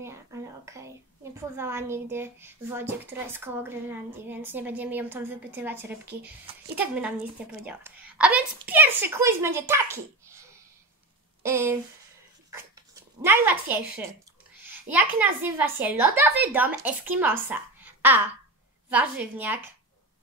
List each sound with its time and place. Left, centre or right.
0.0 s a woman's voice: centre
11.4 s speech: centre
13.2 s a woman's voice: centre